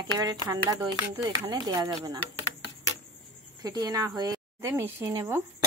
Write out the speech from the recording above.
একেবারে ঠান্ডা দই কিন্তু এখানে দেয়া যাবে না। ফেটিয়ে না হয়ে মিশিয়ে নেব।